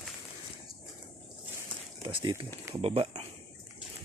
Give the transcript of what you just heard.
Tapos dito, pababa.